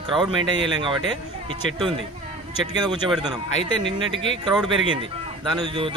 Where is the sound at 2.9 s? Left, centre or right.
Centre.